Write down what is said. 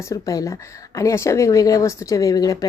रुपयाला. आणि अशा वेगवेगळ्या वस्तूच्या वेगवेगळ्या.